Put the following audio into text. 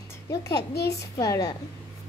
Look at this photo.